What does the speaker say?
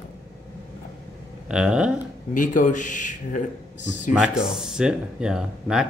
Miko Sushko. Yeah.